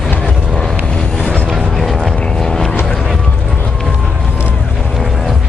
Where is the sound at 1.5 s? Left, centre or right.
Centre.